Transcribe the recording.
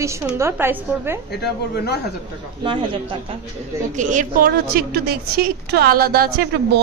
সুন্দর। প্রাইস পড়বে? এটা পড়বে 9000 টাকা। 9000 টাকা। ওকে, এরপর হচ্ছে একটু দেখছি, একটু আলাদা আছে, একটু।